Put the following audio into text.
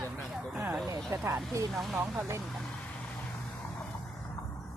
เนี่ยสถานที่น้องๆเขาเล่นกัน